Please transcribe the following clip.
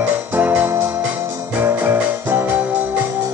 (no speech)